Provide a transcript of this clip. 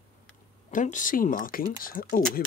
Don't see markings. Oh, here.